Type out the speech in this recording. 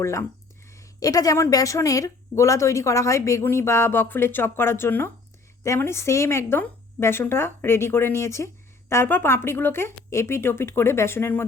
করলাম। এটা যেমন বেসনের গোলা তৈরি করা হয় বেগুনি বা বকফুলের চপ করার জন্য, তেমনই সেম একদম বেসনটা রেডি করে নিয়েছি। তারপর পাপড়িগুলোকে এপিট ওপিট করে বেসনের মধ্যে।